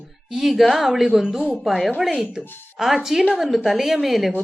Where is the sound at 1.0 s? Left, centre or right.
Centre.